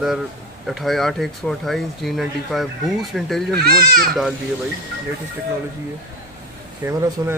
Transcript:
28 128 G95 boost intelligent dual chip डाल दिए भाई, लेटेस्ट टेक्नोलॉजी है। कैमरा सुना है।